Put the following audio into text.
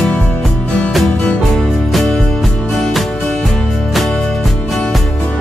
(no speech)